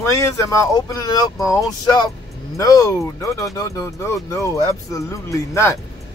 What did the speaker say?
Plans, am I opening up my own shop? No, no, no, no, no, no, no, absolutely not.